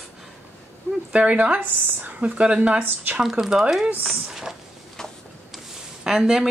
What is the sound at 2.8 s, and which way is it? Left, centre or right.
Speech, right.